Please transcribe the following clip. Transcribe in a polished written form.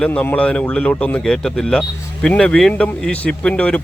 നമ്മളതിനെ ഉള്ളിലോട്ടൊന്നും കയറ്റത്തില്ല. പിന്നെ വീണ്ടും ഈ ഷിപ്പിന്റെ ഒരു